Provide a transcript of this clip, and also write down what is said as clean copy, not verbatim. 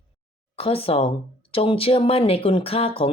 ข้อ 2 จงเชื่อมั่นในคุณค่าของ